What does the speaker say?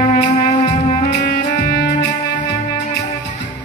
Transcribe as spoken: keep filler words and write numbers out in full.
(no speech)